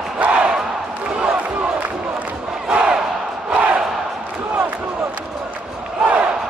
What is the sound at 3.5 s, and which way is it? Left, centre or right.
Crowd, right.